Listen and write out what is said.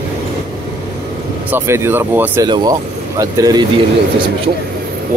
صافي هادي ضربوها سلاوها مع الدراري ديال سميتو.